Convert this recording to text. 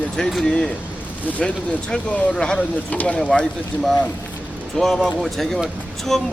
저희들도 철거를 하러 이제 중간에 와 있었지만 조합하고 재개발 처음.